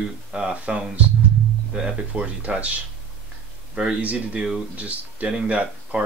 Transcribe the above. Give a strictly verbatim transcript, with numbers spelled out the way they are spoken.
Uh, phones, the Epic four G Touch. Very easy to do, just getting that part.